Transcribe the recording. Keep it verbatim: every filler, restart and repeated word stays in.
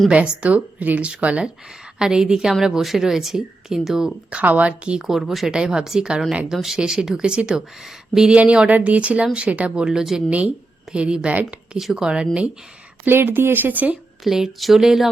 ব্যস্ত রিলস করার। আর এইদিকে আমরা বসে রয়েছি, কিন্তু খাওয়ার কি করব সেটাই ভাবছি, কারণ একদম শেষে ঢুকেছি তো। বিরিয়ানি অর্ডার দিয়েছিলাম, সেটা বলল যে নেই, ভেরি ব্যাড, কিছু করার নেই। প্লেট দিয়ে এসেছে, প্লেট চলে এলো।